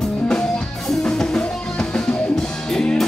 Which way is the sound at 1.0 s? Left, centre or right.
Centre.